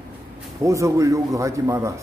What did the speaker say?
보석을 요구하지 마라.